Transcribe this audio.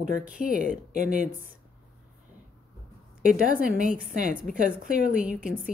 Older kid, and it doesn't make sense because clearly you can see.